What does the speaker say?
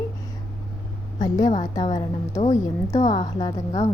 పల్లె వాతావరణంతో ఎంతో ఆహ్లాదంగా.